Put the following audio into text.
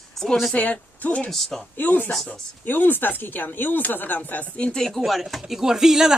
Skåne säger torsdag. Onsdag. I onsdags. I onsdags, Kikan. I onsdags hade han fest. Inte igår. Igår vilade.